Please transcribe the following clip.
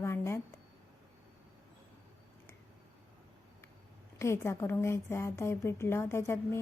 भांड्यात ठेचा करून घ्यायचा आहे. आता हे पिठलं त्याच्यात मी.